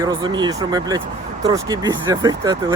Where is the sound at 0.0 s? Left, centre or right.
Centre.